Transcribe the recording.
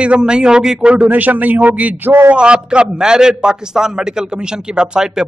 नहीं होगी, कोई डोनेशन नहीं होगी। जो आपका merit Pakistan medical commission की वेबसाइट पे।